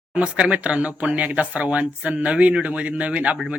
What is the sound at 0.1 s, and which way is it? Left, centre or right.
Speech, right.